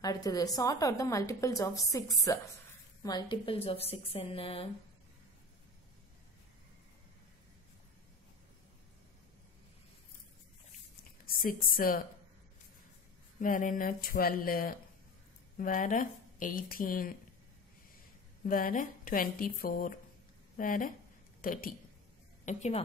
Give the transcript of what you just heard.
அடுத்தது sort out the multiples of 6. Multiples of 6 என்ன? 6, வேற என்ன? 12, வேற 18, வேற 24, வேற 30. ஓகேவா?